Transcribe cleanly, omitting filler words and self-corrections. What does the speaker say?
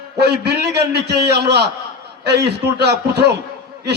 ওই বিল্ডিংয়ের নিচেই আমরা এই স্কুলটা প্রথম।